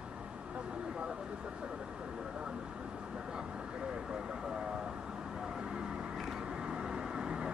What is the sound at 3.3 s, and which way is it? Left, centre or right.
Vehicle, right.